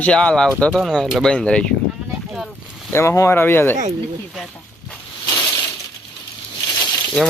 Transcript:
પછી હાલ આવતો હતો ને એટલે બંધ રાખ્યું. એમાં હું હારા વ્યા જાય. એમાં.